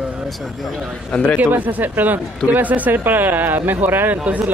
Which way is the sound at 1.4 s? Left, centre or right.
Right.